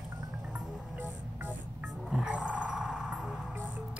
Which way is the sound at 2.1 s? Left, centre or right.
Centre.